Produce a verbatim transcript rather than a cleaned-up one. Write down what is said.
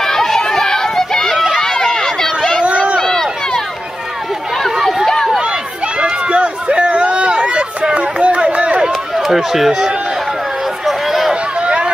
Let's go, Sarah! There she is.